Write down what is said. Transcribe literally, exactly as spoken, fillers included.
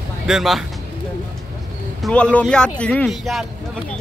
เดินมา รวมรวมญาติจริง ญาติเมื่อกี้